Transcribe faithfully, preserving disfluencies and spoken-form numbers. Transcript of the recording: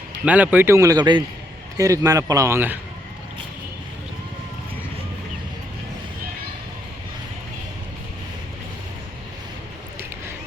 மேலே போயிட்டு உங்களுக்கு அப்படியே தேருக்கு மேலே போகலாம் வாங்க.